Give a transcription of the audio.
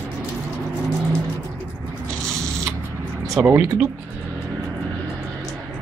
Sabor líquido.